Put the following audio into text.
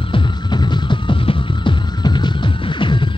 (no speech)